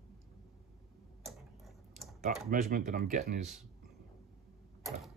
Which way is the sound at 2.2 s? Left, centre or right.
Right.